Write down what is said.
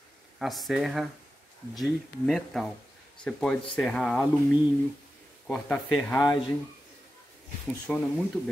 A serra de metal. Você pode serrar alumínio, cortar ferragem, funciona muito bem.